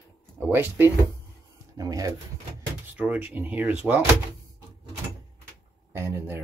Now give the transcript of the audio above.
A waste bin, and we have storage in here as well, and in there.